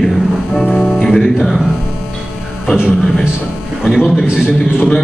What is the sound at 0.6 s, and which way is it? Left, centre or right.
Music, centre.